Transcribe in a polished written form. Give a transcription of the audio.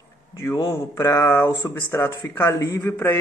De ovo para o substrato ficar livre para